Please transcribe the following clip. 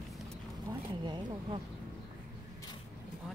Quá trời rễ luôn ha.